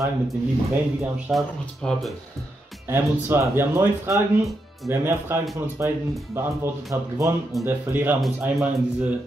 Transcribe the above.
Fragen mit dem lieben Wayne wieder am Start. What's poppin'? Und zwar, wir haben 9 Fragen. Wer mehr Fragen von uns beiden beantwortet, hat gewonnen. Und der Verlierer muss einmal in diese